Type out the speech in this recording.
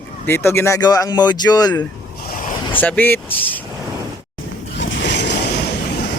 Dito ginagawa ang module. Sa beach.